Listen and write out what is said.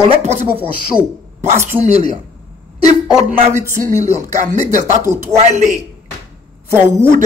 Let Portable for show pass 2 million. If ordinary 2 million can make them start to twile for who.